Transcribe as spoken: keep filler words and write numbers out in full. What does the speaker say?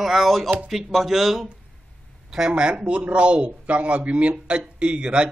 ឲ្យ object របស់យើងថាប្រហែលបួន row ចង់ឲ្យវាមាន x y។